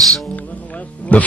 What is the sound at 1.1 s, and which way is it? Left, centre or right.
Speech, left.